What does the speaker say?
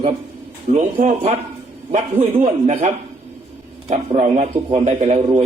ครับ หลวงพ่อพัดวัดห้วยด้วนนะครับ รับรองว่าทุกคนได้ไปแล้วรวย